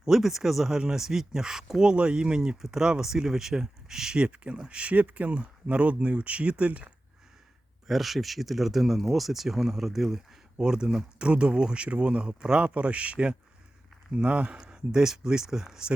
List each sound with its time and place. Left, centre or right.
0.0 s speech: centre; by 6.9 s right
7.9 s speech: centre
14.6 s speech: centre